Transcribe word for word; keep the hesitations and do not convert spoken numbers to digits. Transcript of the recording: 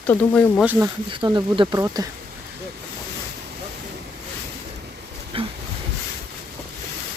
То, думаю, можна, ніхто не буде проти.